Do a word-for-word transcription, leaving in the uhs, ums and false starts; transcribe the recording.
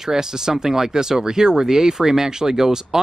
Contrast to something like this over here where the A-frame actually goes